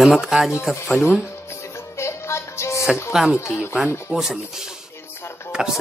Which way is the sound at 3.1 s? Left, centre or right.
Centre.